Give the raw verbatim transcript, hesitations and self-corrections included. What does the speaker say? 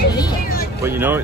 But you know,